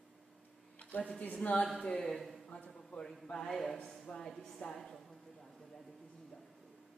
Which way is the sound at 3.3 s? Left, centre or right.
Centre.